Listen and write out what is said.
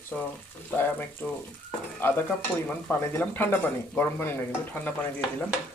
So তাই আমি একটু আধা কাপ পরিমাণ পানি দিলাম, ঠান্ডা পানি, গরম পানি না কিন্তু, ঠান্ডা পানি দিয়ে দিলাম।